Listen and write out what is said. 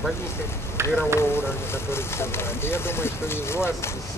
Футболисты мирового уровня, которые все знают. И я думаю, что из вас, из